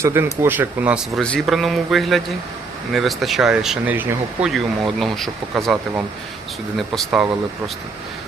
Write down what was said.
Один кошик у нас в розібраному вигляді. Не вистачає ще нижнього подіуму одного, щоб показати вам, сюди не поставили просто.